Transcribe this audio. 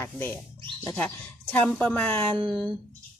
ากแดดนะคะชำประมาณ